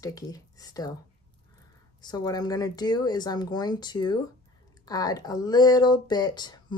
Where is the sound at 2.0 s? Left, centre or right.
Centre.